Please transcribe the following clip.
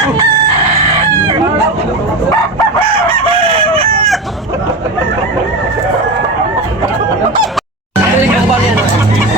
(no speech)